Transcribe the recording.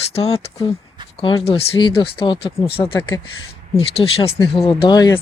Достатку, в кожного свій достаток, ну все-таки ніхто зараз не голодає.